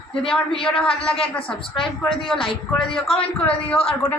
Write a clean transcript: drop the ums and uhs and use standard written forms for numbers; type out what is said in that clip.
যদি আমার ভিডিওটা ভালো লাগে একটা সাবস্ক্রাইব করে দিও, লাইক করে দিও, কমেন্ট করে দিও, আর গোটা।